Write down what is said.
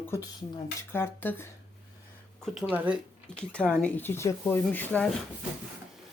Kutusundan çıkarttık. Kutuları iki tane iç içe koymuşlar.